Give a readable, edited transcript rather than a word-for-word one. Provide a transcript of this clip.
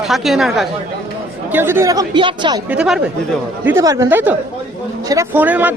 থাকে এনার কাছে। কেউ যদি এরকম পেয়ার চায় পেতে পারবে? দিতে পারবেন, তাই তো? সেটা ফোনের মাধ্যমে।